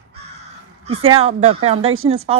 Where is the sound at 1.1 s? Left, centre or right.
Centre.